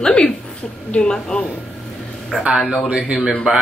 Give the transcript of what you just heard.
Let me do my own. I know the human body.